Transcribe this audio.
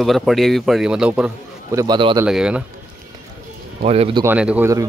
बर्फ पड़ी भी पड़ रही है, मतलब ऊपर पूरे बादल बादल लगे हुए हैं ना। और इधर भी दुकान है, देखो इधर भी।